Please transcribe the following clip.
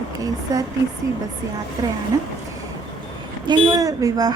KSRTC bus യാത്രയാണ്. ഞങ്ങൾ വിവാഹ.